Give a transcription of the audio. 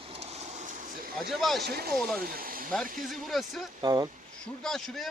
Acaba şey mi olabilir? Merkezi burası. Tamam. Şuradan şuraya.